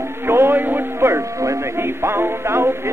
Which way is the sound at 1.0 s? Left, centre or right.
Right.